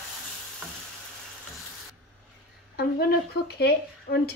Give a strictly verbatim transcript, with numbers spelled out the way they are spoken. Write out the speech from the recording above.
I'm gonna cook it until